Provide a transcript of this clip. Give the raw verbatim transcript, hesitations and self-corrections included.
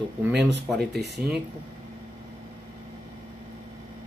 Com menos quarenta e cinco.